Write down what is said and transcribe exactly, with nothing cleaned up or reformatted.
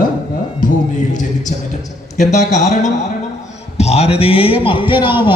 ഭൂമിയിൽ ജനിച്ചവര്. എന്താ കാരണം? ഭാരതേ മർത്യനാവ.